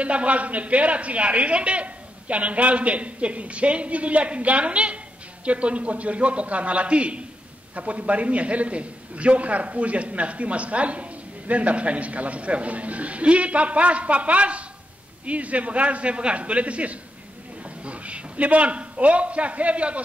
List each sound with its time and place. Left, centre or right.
0.0 s speech: right